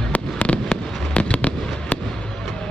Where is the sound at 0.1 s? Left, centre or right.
Left.